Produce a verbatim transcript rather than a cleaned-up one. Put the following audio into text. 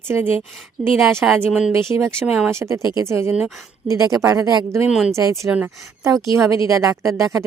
যে দিদা সারা জীবন বেশিরভাগ সময় আমার সাথে থেকেছে, ওই জন্য দিদাকে পাঠাতে একদমই মন চাইছিল না। তাও কী হবে, দিদা ডাক্তার দেখাতে।